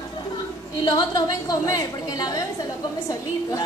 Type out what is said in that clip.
Y los otros ven comer, porque la bebé se lo come solito.